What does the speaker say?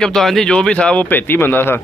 कप्तान जी जो भी था वो भेती बंदा था।